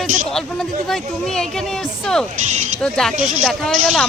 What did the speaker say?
কল্পনা দিদি ভাই তুমি এইখানে এসছো, তো যাকে এসে দেখা হয়ে গেল।